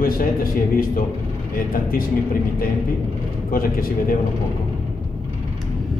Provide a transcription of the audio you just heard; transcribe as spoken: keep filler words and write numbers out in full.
Due set si è visto eh, tantissimi primi tempi, cose che si vedevano poco.